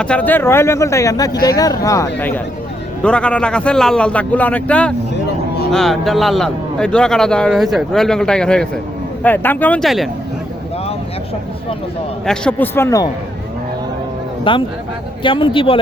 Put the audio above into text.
আচ্ছা, যে royal Bengal tiger না কি টাইগার? হ্যাঁ টাইগার। ডোরা কাটা দাগ আছে, লাল লাল দাগগুলো অনেকটা, হ্যাঁ লাল লাল, এই ডোরা কাটা দাগ হয়েছে, রয়্যাল বেঙ্গল টাইগার হয়ে গেছে। হ্যাঁ, দাম কেমন চাইলেন? 155। দাম কেমন কি বলে?